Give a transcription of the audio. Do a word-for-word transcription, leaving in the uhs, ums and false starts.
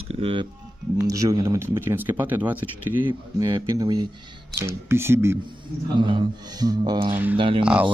Е, Живлення до материнської плати двадцять чотири е, піновий цей. P C B. Да. А, далі у нас А.